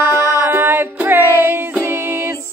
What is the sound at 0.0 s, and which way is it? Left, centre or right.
Music, right.